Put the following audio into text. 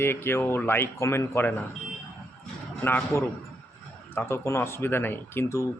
কেউ like comment করে না, না করুক, তাতেও কোনো অসুবিধা নেই, কিন্তু।